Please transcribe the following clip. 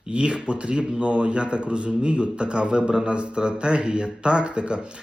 Їх потрібно, я так розумію, така вибрана стратегія, тактика.